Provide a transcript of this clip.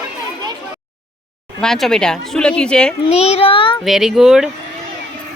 વાંચો બેટા, શું લખ્યું છે? નીરો. Very good.